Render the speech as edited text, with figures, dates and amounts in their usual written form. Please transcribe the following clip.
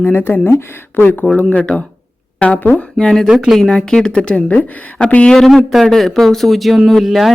അങ്ങനെ തന്നെ പോയിക്കോളും കേട്ടോ. അപ്പോൾ ഞാനിത് ക്ലീനാക്കി എടുത്തിട്ടുണ്ട്. അപ്പോൾ ഈ ഒരു മെത്തേഡ് ഇപ്പോൾ സൂചിയൊന്നുമില്ല.